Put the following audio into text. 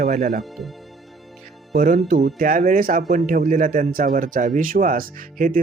ठेवायला लागतो. परंतु त्यावेळेस आपण ठेवलेला त्यांच्यावरचा विश्वास हे ते.